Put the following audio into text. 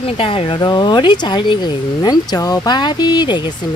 로로리 잘 익어 있는 조밥이 되겠습니다.